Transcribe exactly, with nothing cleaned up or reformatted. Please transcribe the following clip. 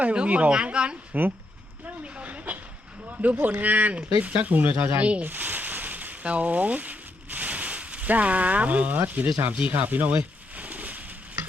ดูผลงานก่อน หืม ดูผลงาน ได้จักถุงเลยชาวชัน นี่สองสาม อ๋อกินได้สามสี่ขาบพี่น้องเอ้ย